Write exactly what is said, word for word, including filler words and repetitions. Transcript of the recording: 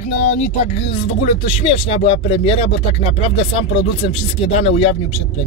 No oni tak, w ogóle to śmieszna była premiera, bo tak naprawdę sam producent wszystkie dane ujawnił przed premierą.